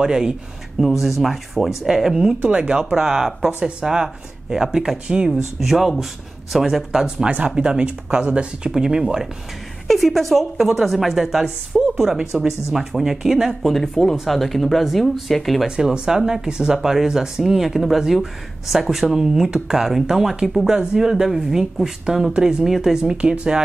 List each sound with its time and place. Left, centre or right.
0.0 s speech: centre
0.7 s a woman's voice: centre
2.4 s speech: right
5.3 s a woman's voice: centre
7.2 s speech: right
9.8 s a woman's voice: centre
15.6 s speech: centre
22.9 s speech: centre